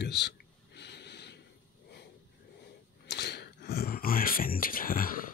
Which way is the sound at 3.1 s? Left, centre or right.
Left.